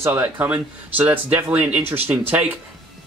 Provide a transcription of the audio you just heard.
Saw that coming, so that's definitely an interesting take.